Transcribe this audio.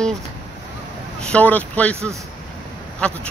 Showed us places after.